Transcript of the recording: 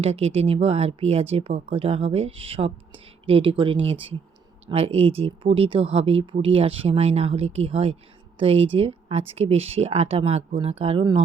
কেটে নেব আর পেঁয়াজের পকোড়া হবে, সব রেডি করে নিয়েছি। আর এই যে পুরি তো হবেই, পুরি আর সেমাই না হলে কি হয়। তো এই যে আজকে বেশি আটা মাখবো না, কারণ।